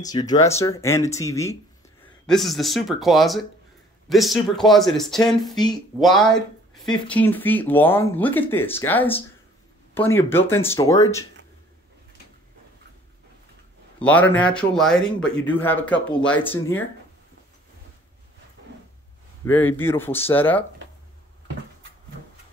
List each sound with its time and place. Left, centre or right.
0.2 s speech: centre
2.2 s a man's voice: centre
13.9 s a man's voice: centre
19.4 s speech: centre